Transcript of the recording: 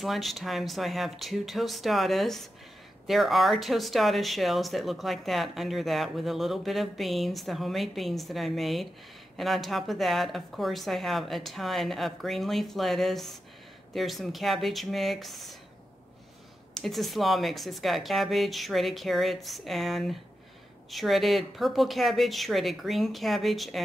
Lunchtime, so I have two tostadas. There are tostada shells that look like that under that with a little bit of beans, the homemade beans that I made. And on top of that, of course, I have a ton of green leaf lettuce. There's some cabbage mix. It's a slaw mix. It's got cabbage, shredded carrots, and shredded purple cabbage, shredded green cabbage,